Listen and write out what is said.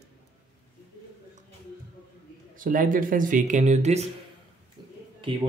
So like that friends, we can use this keyboard.